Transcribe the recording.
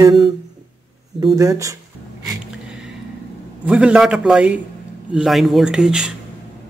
Can do that. We will not apply line voltage.